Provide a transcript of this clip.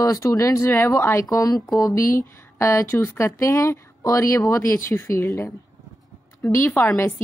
Students जो है वो आईकॉम को भी चूज़ करते हैं और ये बहुत ही अच्छी फील्ड है। B pharmacy.